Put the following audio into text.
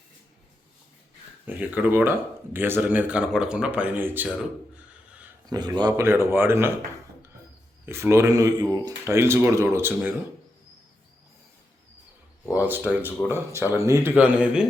మీకు ఇక్కడ కూడా గీజర్ అనేది కనపడకుండా పైన ఇచ్చారు. మీకు లోపల ఇక్కడ వాడిన ఈ ఫ్లోరింగ్ టైల్స్ కూడా చూడవచ్చు మీరు. వాల్స్ టైల్స్ కూడా చాలా నీట్గా అనేది.